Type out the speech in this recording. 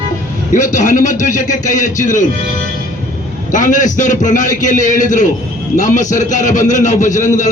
ಇವತ್ತು ಹನುಮ ಧ್ವಜಕ್ಕೆ ಕೈ ಹಚ್ಚಿದ್ರು. ಕಾಂಗ್ರೆಸ್ನವರು ಪ್ರಣಾಳಿಕೆಯಲ್ಲಿ ಹೇಳಿದ್ರು, ನಮ್ಮ ಸರ್ಕಾರ ಬಂದ್ರೆ ನಾವು ಬಜರಂಗ ದಳ.